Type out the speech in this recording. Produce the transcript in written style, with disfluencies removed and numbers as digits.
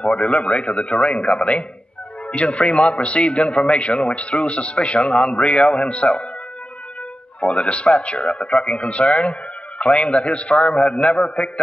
For delivery to the Terrain Company, Agent Fremont received information which threw suspicion on Brielle himself. For the dispatcher at the trucking concern claimed that his firm had never picked